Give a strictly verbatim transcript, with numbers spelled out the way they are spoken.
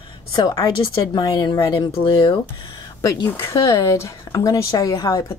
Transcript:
So I just did mine in red and blue, but you could, I'm gonna show you how I put